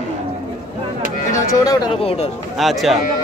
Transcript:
এটা ছোট, ওটার বড়। আচ্ছা।